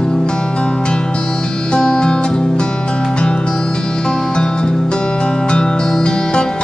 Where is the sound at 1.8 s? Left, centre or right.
Left.